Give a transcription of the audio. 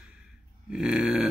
Yeah.